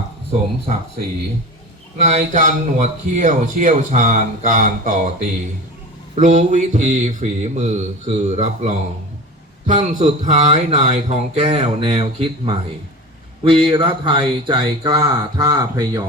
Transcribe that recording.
สมศักดิ์ศรี นายจันหนวดเขี้ยวเชี่ยวชาญการต่อตี รู้วิธีฝีมือคือรับรอง ท่านสุดท้ายนายทองแก้วแนวคิดใหม่ วีระไทยใจกล้าท่าพยอ